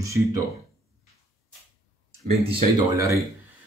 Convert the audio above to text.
Sito 26 dollari.